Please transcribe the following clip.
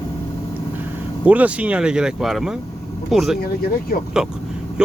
Burada sinyale gerek var mı? Burada sinyale gerek yok. Yok.